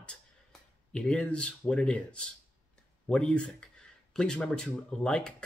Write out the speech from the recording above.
It is what it is. What do you think? Please remember to like,